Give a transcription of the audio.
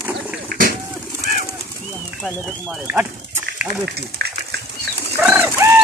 پہلے تے مارے۔ ہٹ۔ ہٹ۔